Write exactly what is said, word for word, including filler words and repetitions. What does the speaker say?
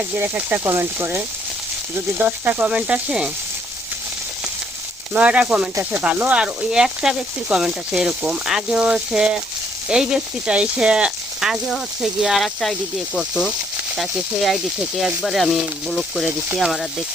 একদিন এক একটা কমেন্ট করে, যদি দশটা কমেন্ট আসে নয়টা কমেন্ট আসে ভালো, আর ওই একটা ব্যক্তির কমেন্ট আসে এরকম। আগেও সে এই ব্যক্তিটা এসে আগেও হচ্ছে গিয়ে আর একটা আইডি দিয়ে করতো, তাকে সেই আইডি থেকে একবারে আমি ব্লক করে দিছি, আমার আর দেখতে।